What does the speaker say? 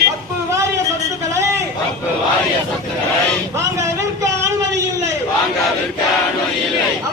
வக்பு வாரிய சொத்துக்களை வாங்க விற்க அனுமதி இல்லை.